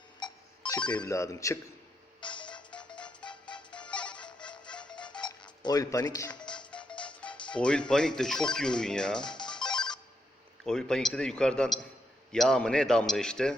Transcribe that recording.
Çık evladım çık. Oil Panic. Oil Panic de çok iyi oyun ya. Oil Panic'te de yukarıdan yağ mı ne damlıyor işte.